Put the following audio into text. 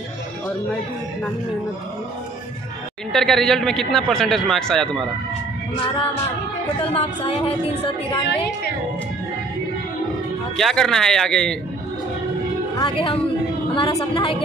और मैं भी उतना ही मेहनत की। इंटर का रिजल्ट में कितना परसेंटेज मार्क्स आया तुम्हारा? हमारा टोटल मार्क्स आया है 393। क्या करना है आगे? आगे हमारा सपना है कि।